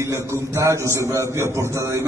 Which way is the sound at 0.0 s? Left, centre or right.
Right.